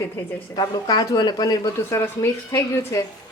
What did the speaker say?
થઈ જશે. તો આપણું કાજુ અને પનીર બધું સરસ મિક્સ થઈ ગયું છે.